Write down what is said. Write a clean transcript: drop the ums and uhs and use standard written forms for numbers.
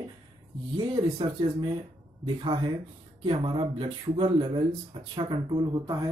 ये रिसर्चेज में दिखा है कि हमारा blood sugar levels अच्छा कंट्रोल होता है।